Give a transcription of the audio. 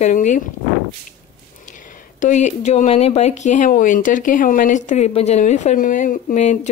करूँगी। तो ये जो मैंने बाय किए हैं वो विंटर के हैं, वो मैंने तकरीबन जनवरी फरवरी में जो।